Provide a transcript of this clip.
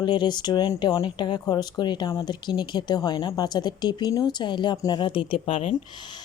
রেস্টুরেন্টে অনেক টাকা খরচ করে এটা আমাদের কিনে খেতে হয় না। বাচ্চাদের টিফিনও চাইলে আপনারা দিতে পারেন।